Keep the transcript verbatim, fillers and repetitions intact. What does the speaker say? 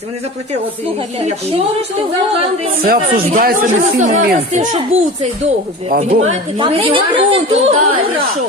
Вони заплатили, от Слухайте, що ж ти Це обсуждається не всі моменти. З тим, що був цей договір. А Понімаєте? Ми не проти Далі що?